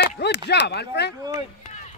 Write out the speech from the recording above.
Good job, Alfred.